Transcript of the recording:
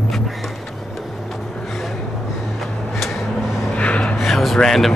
That was random.